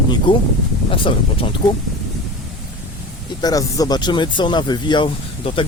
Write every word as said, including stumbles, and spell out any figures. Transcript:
Na samym początku. I teraz zobaczymy, co nawywijał do tego.